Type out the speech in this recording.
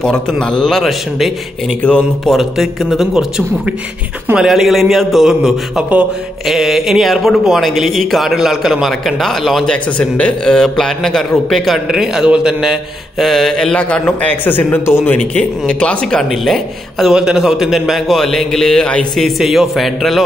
പുറത്ത് നല്ല റഷ് ഉണ്ട്. എനിക്ക് തോന്നുന്നു പുറത്ത് നിൽക്കുന്നതും കുറച്ചും കൂടി മലയാളികൾ തന്നെയാണെന്ന് തോന്നുന്നു. അപ്പോൾ ഇനി എയർപോർട്ടിൽ പോവുകയാണെങ്കിൽ ഈ കാർഡുള്ള ആൾക്കാർ മറക്കണ്ട, ലോഞ്ച് ആക്സസ് ഉണ്ട്. പ്ലാറ്റിനം കാർഡ്, റുപ്പേ കാർഡിന്, അതുപോലെ തന്നെ എല്ലാ കാർഡിനും ആക്സസ് ഉണ്ടെന്ന് തോന്നുന്നു എനിക്ക്. ക്ലാസിക് കാർഡിനില്ലേ. അതുപോലെ തന്നെ സൗത്ത് ഇന്ത്യൻ ബാങ്കോ അല്ലെങ്കിൽ ICICIയോ ഫെഡറലോ.